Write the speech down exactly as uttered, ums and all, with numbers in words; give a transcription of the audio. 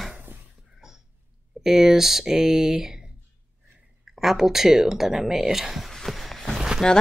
Is a Apple two that I made. Now.